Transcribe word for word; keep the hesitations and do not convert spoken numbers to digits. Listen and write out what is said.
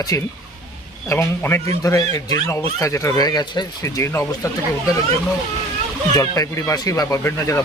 প্রাচীন এবং অনেক দিন ধরে এর জীর্ণ অবস্থা যেটা রয়ে গেছে, সেই জীর্ণ অবস্থা থেকে উদ্ধারের জন্য জলপাইগুড়িবাসী বা বিভিন্ন যারা।